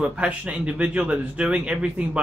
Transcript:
A passionate individual that is doing everything by